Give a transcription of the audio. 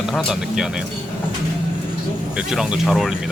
하나도 안 느끼하네요. 맥주랑도 잘 어울립니다.